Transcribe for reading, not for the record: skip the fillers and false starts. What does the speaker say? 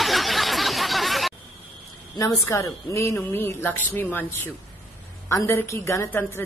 నమస్కారం, నేను మీ లక్ష్మీ మంచు. అందరికీ గణతంత్ర.